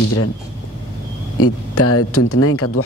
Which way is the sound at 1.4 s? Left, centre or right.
Left.